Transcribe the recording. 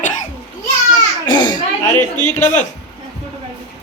अरे, तू इकडे बघ.